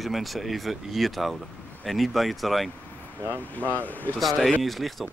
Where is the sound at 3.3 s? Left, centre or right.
Right.